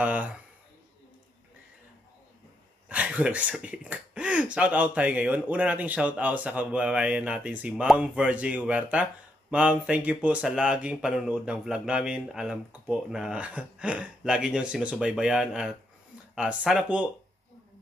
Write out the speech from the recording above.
Ay, wala sabihin ko. Shout out tayo ngayon. Una nating shout out sa kababayan natin si Ma'am Virgie Huerta. Ma'am, thank you po sa laging panonood ng vlog namin. Alam ko po na lagi niyong sinusubaybayan at sana po.